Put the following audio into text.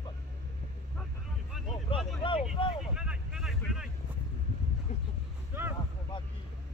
Bravo, bravo, bravo! Gledaj, gledaj, gledaj! Maki.